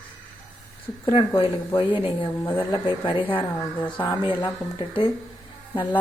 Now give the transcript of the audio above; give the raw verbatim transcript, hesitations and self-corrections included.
சுக்கிரன் கோயிலுக்கு போய் நீங்கள் முதல்ல போய் பரிகாரம், சாமியெல்லாம் கும்பிட்டுட்டு நல்லா.